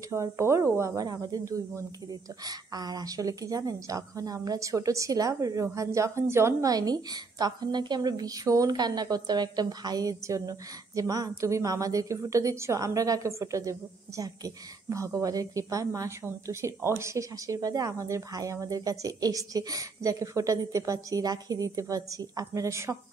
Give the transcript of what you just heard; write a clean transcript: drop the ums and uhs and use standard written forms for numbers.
হওয়ার পর ও আবার আমাদের দুই বোনকে দিত। আর আসলে কি জানেন, যখন আমরা ছোট ছিলাম, রোহান যখন জন্মায়নি, তখন নাকি আমরা ভীষণ কান্না করতাম একটা ভাইয়ের জন্য, যে মা তুমি মামাদেরকে ফুটো দিচ্ছ, আমরা কাকে ফুটো দেবো? যাকে ভগবানের কৃপায় মা সন্তোষীর অশেষ আশীর্বাদে আমাদের ভাই আমাদের কাছে এসছে, যাকে ফোঁটা দিতে পারছি, রাখি দিতে পারছি। আপনারা সকলে।